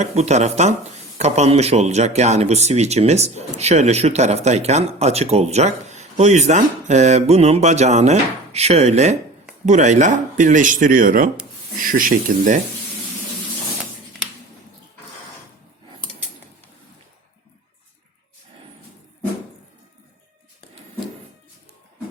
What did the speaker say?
Bu taraftan kapanmış olacak. Yani bu switch'imiz şöyle şu taraftayken açık olacak. O yüzden bunun bacağını şöyle burayla birleştiriyorum. Şu şekilde.